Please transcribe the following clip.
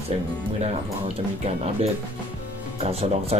ເຊິ່ງມື້ໜ້າພວກເຮົາຈະມີການອັບເດດການສະຫຼອງໄຊ